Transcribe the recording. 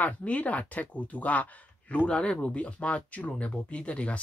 နှေးတာထက်ကိုသူကလိုတာတဲ့ဘလို့ပြီးအမှားကျူးလွန်တဲ့ပေါ်ပြည်သက်တွေက